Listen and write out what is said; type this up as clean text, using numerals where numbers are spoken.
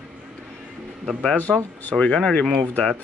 The bezel, so we're gonna remove that.